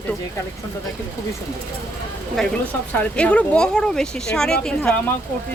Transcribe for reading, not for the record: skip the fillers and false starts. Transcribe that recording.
যে কালেকশনটা দেখেন খুবই সুন্দর। এগুলো সব 3.5 এগুলো বহরও বেশি, 3.5 হাত। জামা কোটি।